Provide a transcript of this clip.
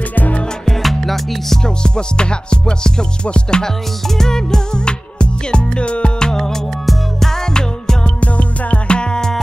Now East Coast, what's the haps? West Coast, what's the haps? You know, I know y'all know the.